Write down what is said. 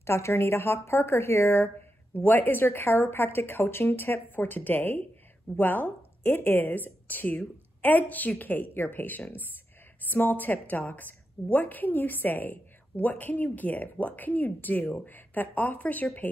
Dr. Anita Hawk Parker here. What is your chiropractic coaching tip for today? Well, it is to educate your patients. Small tip, docs. What can you say? What can you give? What can you do that offers your patient